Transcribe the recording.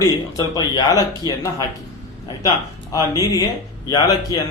ಸ್ವಲ್ಪ ಯಾಲಕ್ಕಿಯನ್ನ ಹಾಕಿ, ಆಯ್ತಾ? ಆ ನೀರಿಗೆ ಯಾಲಕ್ಕಿಯನ್ನ.